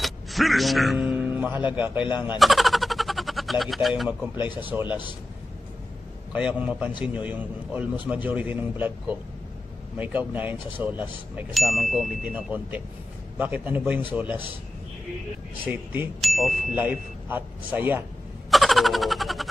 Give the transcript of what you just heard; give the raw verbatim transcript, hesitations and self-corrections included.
Yung mahalaga, kailangan lagi tayong mag-comply sa SOLAS. Kaya kung mapansin nyo, yung almost majority ng vlog ko, may kaugnayan sa SOLAS. May kasamang comedy ng konti. Bakit, ano ba yung SOLAS? Safety of life at saya. So,